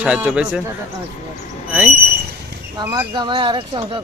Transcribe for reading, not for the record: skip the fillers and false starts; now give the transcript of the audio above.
সাহায্য পেয়েছেন? নাই। আমার জামাই আরেক সংসার।